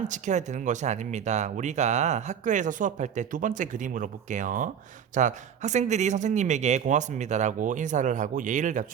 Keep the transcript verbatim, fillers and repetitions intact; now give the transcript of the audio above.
지켜야 되는 것이 아닙니다. 우리가 학교에서 수업할 때 두 번째 그림으로 볼게요. 자, 학생들이 선생님에게 고맙습니다라고 인사를 하고 예의를 갖추.